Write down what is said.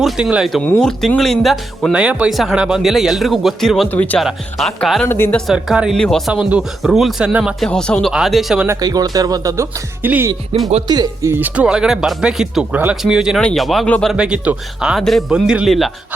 3 ತಿಂಗಳಾಯಿತು. 3 ತಿಂಗಳಿಂದ ಒಂದು ನಯ ಪೈಸಾ ಹಣ ಬಂದಿಲ್ಲ, ಎಲ್ರಿಗೂ ಗೊತ್ತಿರುವಂಥ ವಿಚಾರ. ಆ ಕಾರಣದಿಂದ ಸರ್ಕಾರ ಇಲ್ಲಿ ಹೊಸ ಒಂದು ರೂಲ್ಸನ್ನು ಮತ್ತು ಹೊಸ ಒಂದು ಆದೇಶವನ್ನು ಕೈಗೊಳ್ತಾ ಇರುವಂಥದ್ದು. ಇಲ್ಲಿ ನಿಮ್ಗೆ ಗೊತ್ತಿದೆ, ಇಷ್ಟು ಒಳಗಡೆ ಬರಬೇಕಿತ್ತು ಗೃಹಲಕ್ಷ್ಮಿ ಯೋಜನೆ ಹಣ, ಯಾವಾಗಲೂ ಬರಬೇಕಿತ್ತು, ಆದರೆ ಬಂದಿರಲಿಲ್ಲ.